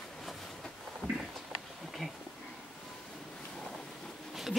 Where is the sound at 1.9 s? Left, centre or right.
Centre.